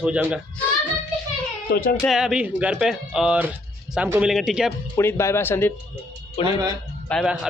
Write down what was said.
हो जाऊंगा। तो चलते हैं अभी घर पे और शाम को मिलेंगे, ठीक है। Puneet bye bye, Sandeep Puneet bye bye.